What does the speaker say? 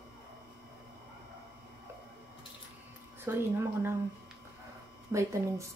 So, inom ako ng vitamins.